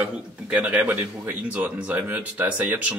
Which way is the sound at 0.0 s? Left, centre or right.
Centre.